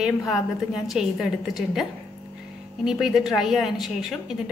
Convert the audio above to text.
ഭാഗത്ത് ഞാൻ ചെയ്തെടുത്തിട്ടുണ്ട്. ഇനിയിപ്പോൾ ഇത് ഡ്രൈ ആയതിനു ശേഷം ഇതിന്റെ